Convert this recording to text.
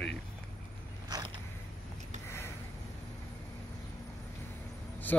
So.